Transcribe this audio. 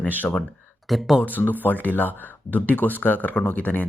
Shravan. ತೆಪ್ಪ ಓಡಿಸೊಂದು fault ಇಲ್ಲ, ದುಡ್ಡಿಗೋಸ್ಕರ ಕರ್ಕೊಂಡು ಹೋಗಿದ್ದಾನೆ.